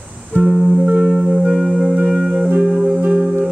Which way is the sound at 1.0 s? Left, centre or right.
Centre.